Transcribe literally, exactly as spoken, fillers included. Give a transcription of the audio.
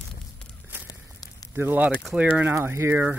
Did a lot of clearing out here.